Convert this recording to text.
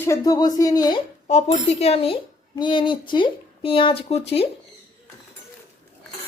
সেদ্ধ বসিয়ে নিয়ে অপর দিকে আমি নিয়ে নিচ্ছি পেঁয়াজ কুচি।